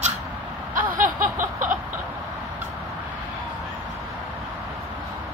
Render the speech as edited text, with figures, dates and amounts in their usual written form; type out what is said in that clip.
Oh.